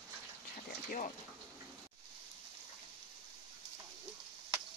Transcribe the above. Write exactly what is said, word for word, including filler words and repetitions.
差点掉了。上油。